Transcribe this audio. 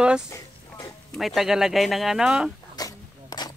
May tagalagay ng ano.